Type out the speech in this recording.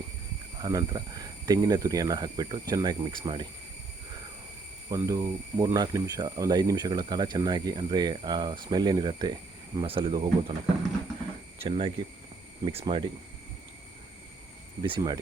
ಆನಂತರ ತೆಂಗಿನ ತುರಿಯನ್ನು ಹಾಕಿಬಿಟ್ಟು ಚೆನ್ನಾಗಿ ಮಿಕ್ಸ್ ಮಾಡಿ. ಒಂದು 3-4 ನಿಮಿಷ, ಒಂದು 5 ನಿಮಿಷಗಳ ಕಾಲ ಚೆನ್ನಾಗಿ, ಅಂದರೆ ಆ ಸ್ಮೆಲ್ ಏನಿರುತ್ತೆ ಮಸಾಲೆದು ಹೋಗೋ ತನಕ ಚೆನ್ನಾಗಿ ಮಿಕ್ಸ್ ಮಾಡಿ ಬಿಸಿ ಮಾಡಿ.